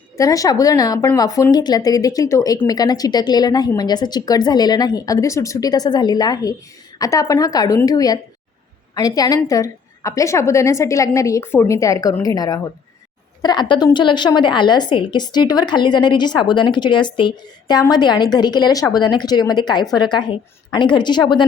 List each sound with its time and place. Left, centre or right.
0.2 s a woman's voice: centre